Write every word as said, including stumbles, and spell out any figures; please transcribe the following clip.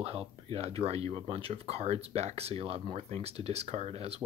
Help uh, draw you a bunch of cards back, so you'll have more things to discard as well.